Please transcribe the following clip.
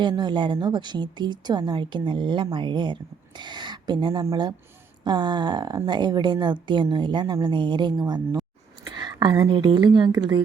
മഴയൊന്നുമില്ലായിരുന്നു. പക്ഷേ തിരിച്ച് വന്ന വഴിക്ക് നല്ല മഴയായിരുന്നു. പിന്നെ നമ്മൾ എവിടെയും നിർത്തിയൊന്നുമില്ല, നമ്മൾ നേരെ ഇങ്ങ് വന്നു. അതിനിടയിൽ ഞാൻ കൃതി.